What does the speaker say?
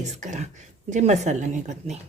करा, म्हणजे मसाला निघत नाही.